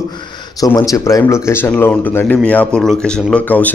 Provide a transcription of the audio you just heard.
So మంచి prime లొకేషన్లో ఉంటుందండి, మియాపూర్ లొకేషన్లో.